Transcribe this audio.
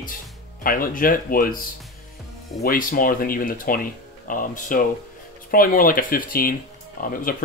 Pilot Jet was way smaller than even the 20. So it's probably more like a 15. It was a